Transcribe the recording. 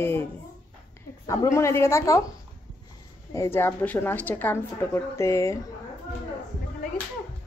এই আব্রু মনে এদিকে তাকাও। এই যে আব্রু সোনা আসছে কান ফুটো করতে।